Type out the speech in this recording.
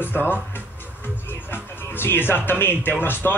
Giusto? Sì, esattamente, è una storia.